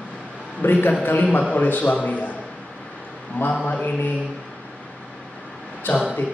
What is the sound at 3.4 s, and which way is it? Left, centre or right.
Speech, left.